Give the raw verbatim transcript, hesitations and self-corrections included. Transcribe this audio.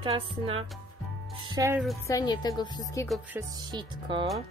Czas na przerzucenie tego wszystkiego przez sitko.